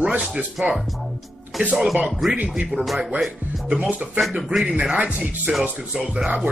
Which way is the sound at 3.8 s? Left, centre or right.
Right.